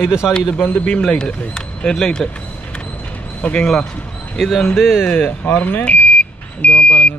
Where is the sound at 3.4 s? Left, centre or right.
Left.